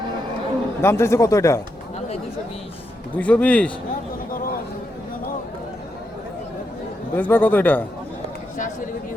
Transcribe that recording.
দাম চাইছে কত এটা? 220। বেচবা কত এটা?